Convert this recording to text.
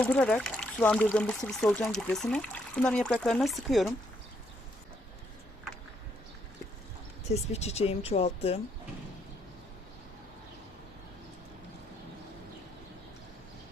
Doldurarak sulandırdığım bu sıvı solucan gübresini bunların yapraklarına sıkıyorum. Tesbih çiçeğimi çoğalttığım.